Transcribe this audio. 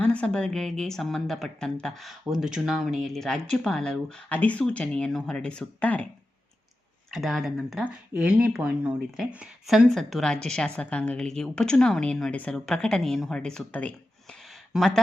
ವಿಧಾನಸಭೆಗೆ ಸಂಬಂಧಪಟ್ಟಂಥ ಒಂದು ಚುನಾವಣೆಯಲ್ಲಿ ರಾಜ್ಯಪಾಲರು ಅಧಿಸೂಚನೆಯನ್ನು ಹೊರಡಿಸುತ್ತಾರೆ. ಅದಾದ ನಂತರ ಏಳನೇ ಪಾಯಿಂಟ್ ನೋಡಿದರೆ, ಸಂಸತ್ತು ರಾಜ್ಯ ಶಾಸಕಾಂಗಗಳಿಗೆ ಉಪಚುನಾವಣೆಯನ್ನು ನಡೆಸಲು ಪ್ರಕಟಣೆಯನ್ನು ಹೊರಡಿಸುತ್ತದೆ. ಮತ.